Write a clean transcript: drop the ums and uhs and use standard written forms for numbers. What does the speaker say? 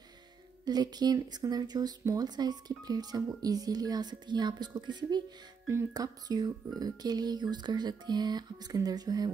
लेकिन इसके अंदर जो स्मॉल साइज़ की प्लेट्स हैं वो इजीली आ सकती हैं। आप इसको किसी भी कप्स के लिए यूज़ कर सकते हैं। आप इसके अंदर जो है।